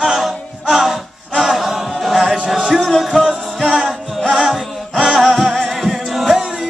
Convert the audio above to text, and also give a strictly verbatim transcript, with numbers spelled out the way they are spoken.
I, I, I, as you shoot across the sky, I, I, baby.